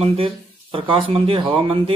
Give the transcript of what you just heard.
मंदिर, प्रकाश मंदिर, हवा मंदिर।